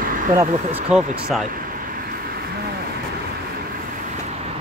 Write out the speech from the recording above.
Go and have a look at this COVID site. No.